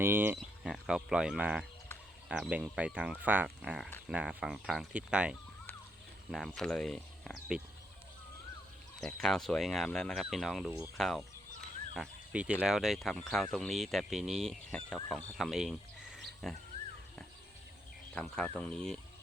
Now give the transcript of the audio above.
นี้เขาปล่อยมา แบ่งไปทางฟาก นาฝั่งทางทิศใต้ น้ำก็เลยปิด แต่ข้าวสวยงามแล้วนะครับพี่น้องดูข้าว ปีที่แล้วได้ทำข้าวตรงนี้ แต่ปีนี้เจ้าของเขาทำเอง ทำข้าวตรงนี้